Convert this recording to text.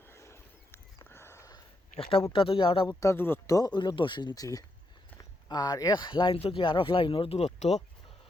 একটা ভুট্টা থেকে আরেকটা ভুট্টার দূরত্ব অইলো 10 ইঞ্চি, আর এক লাইন থাকি আরক লাইনর দূরত্ব।